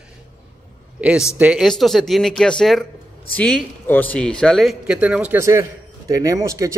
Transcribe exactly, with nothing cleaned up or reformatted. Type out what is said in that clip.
Este, esto se tiene que hacer sí o sí, ¿sale? ¿Qué tenemos que hacer? Tenemos que